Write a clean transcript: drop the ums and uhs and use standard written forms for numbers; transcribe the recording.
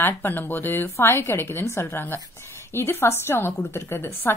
Add பண்ணும்போது 5 கிடைக்குதுன்னு சொல்றாங்க. இது ஃபர்ஸ்ட் அவங்க கொடுத்துருக்கிறது.